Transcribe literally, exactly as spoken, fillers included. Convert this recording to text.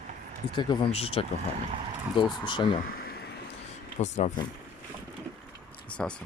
I tego Wam życzę, kochani. Do usłyszenia. Pozdrawiam. Sasa.